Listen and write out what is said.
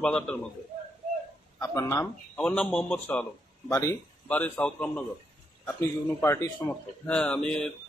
বাজারটার মধ্যে। আপনার নাম? আমার নাম মোহাম্মদ শাহ আলম। বাড়ি? বাড়ি সাউথ রামনগর। আপনি কি কোনো পার্টির সমর্থক? হ্যাঁ, আমি।